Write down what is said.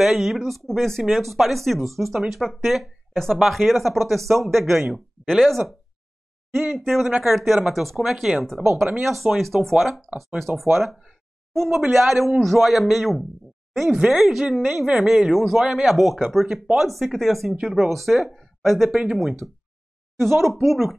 Híbridos com vencimentos parecidos, justamente para ter essa barreira, essa proteção de ganho, beleza? E em termos da minha carteira, Matheus, como é que entra? Bom, para mim ações estão fora, ações estão fora. Fundo imobiliário é um joia meio nem verde nem vermelho, um joia meia boca, porque pode ser que tenha sentido para você, mas depende muito. Tesouro público.